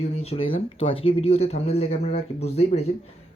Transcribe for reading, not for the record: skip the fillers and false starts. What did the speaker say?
নিয়ে চলে এলাম। তো আজকে ভিডিওতে থাম্বনেল দেখে আপনারা বুঝতেই পেরেছেন।